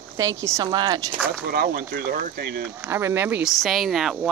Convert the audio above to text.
Thank you so much. That's what I went through the hurricane in. I remember you saying that.